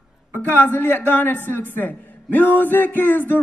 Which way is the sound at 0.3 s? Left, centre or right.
Left.